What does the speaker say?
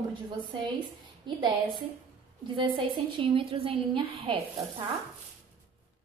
De vocês e desce 16 centímetros em linha reta, tá?